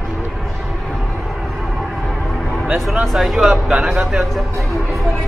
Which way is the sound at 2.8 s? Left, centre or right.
Centre.